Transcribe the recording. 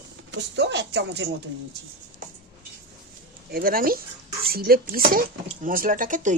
পোস্ত 1 চামচের মতো নিয়েছি। এবার আমি শিলে পিষে মশলাটাকে তৈরি।